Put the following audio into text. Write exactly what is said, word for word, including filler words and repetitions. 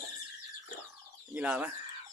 อีลามา